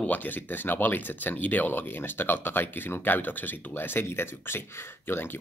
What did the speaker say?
Ja sitten sinä valitset sen ideologian, ja sitä kautta kaikki sinun käytöksesi tulee selitetyksi jotenkin.